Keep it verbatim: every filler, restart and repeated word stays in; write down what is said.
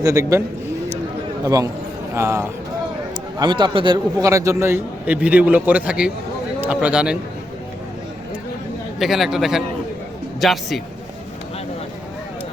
দেখবেন এবং আহ, আমি তো আপনাদের উপকারের জন্যই এই ভিডিওগুলো করে থাকি, আপনারা জানেন। এখানে একটা দেখেন জার্সি।